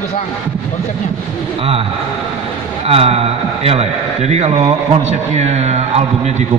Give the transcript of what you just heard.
Sang, konsepnya. Ya lah. Jadi kalau konsepnya albumnya Diego.